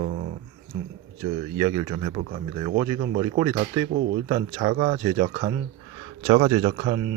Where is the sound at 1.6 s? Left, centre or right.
Centre.